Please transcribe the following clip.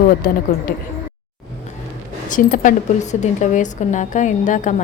వద్దనుకుంటే. చింతపండు పులుసు దీంట్లో వేసుకున్నాక ఇందాక.